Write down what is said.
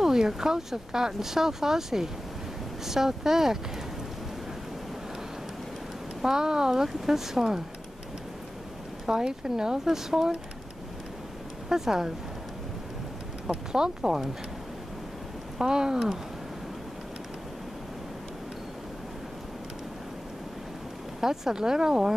Oh, your coats have gotten so fuzzy, so thick. Wow, look at this one. Do I even know this one? That's a plump one. Wow. That's a little one.